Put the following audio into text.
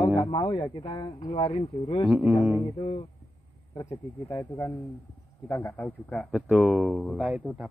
Mau nggak mau ya kita ngeluarin jurus. Di samping itu rezeki kita itu kan kita nggak tahu juga. Betul. Entah itu udah.